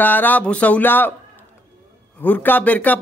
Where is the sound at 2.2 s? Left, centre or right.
Left.